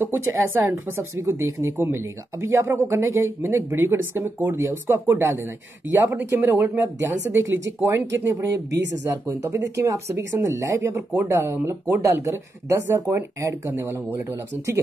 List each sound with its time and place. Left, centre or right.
0.0 s a woman's voice: right
9.3 s a woman's voice: right